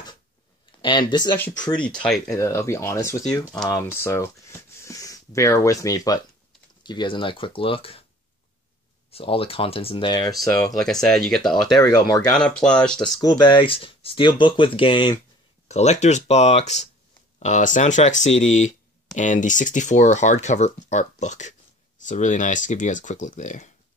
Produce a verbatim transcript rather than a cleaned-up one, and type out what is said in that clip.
And this is actually pretty tight, I'll be honest with you. Um, so bear with me, but give you guys another quick look. So all the contents in there. So like I said, you get the, oh, there we go, Morgana plush, the school bags, steel book with game, collector's box, uh, soundtrack C D, and the sixty-four hardcover art book. So really nice. Give you guys a quick look there.